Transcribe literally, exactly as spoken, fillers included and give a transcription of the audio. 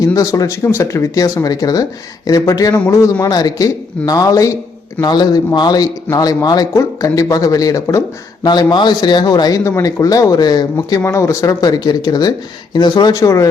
இந்த சுழற்சிக்கும் சற்று வித்தியாசம் இருக்கிறது. இதை பற்றியான முழுவதுமான அறிக்கை நாளை நாளை மாலை நாளை மாலைக்குள் கண்டிப்பாக வெளியிடப்படும். நாளை மாலை சரியாக ஒரு ஐந்து மணிக்குள்ள ஒரு முக்கியமான ஒரு சிறப்பு அறிக்கை இருக்கிறது. இந்த சுழற்சி ஒரு.